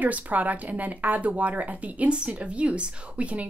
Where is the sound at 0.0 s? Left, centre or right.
Right.